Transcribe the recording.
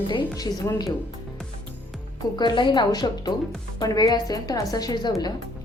ते शिजवून घेऊ. कुकरलाही लावू शकतो, पण वेळ असेल तर असं शिजवलं.